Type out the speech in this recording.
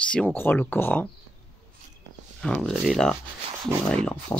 Si on croit le Coran, hein, vous avez là, bon là il est en français.